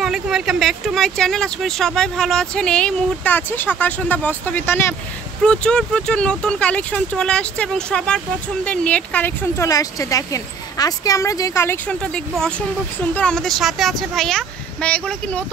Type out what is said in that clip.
আলাইকুম, welcome back to my channel. আশা করি সবাই ভালো আছেন। এই মুহূর্তে আছে সকাল সন্ধ্যা বস্ত্রবিতানে প্রচুর প্রচুর নতুন কালেকশন চলে আসছে এবং সবার পছন্দের নেট কালেকশন চলে আসছে। দেখেন আজকে আমরা যে কালেকশনটা দেখব অসম্ভব সুন্দর। আমাদের সাথে আছে ভাইয়া। ভাই, এগুলো কি নতুন?